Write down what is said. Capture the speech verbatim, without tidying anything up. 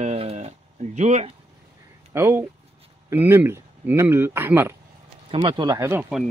الجوع أو النمل، النمل الأحمر كما تلاحظون. اخوان.